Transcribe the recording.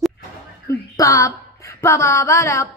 Ba ba ba ba da.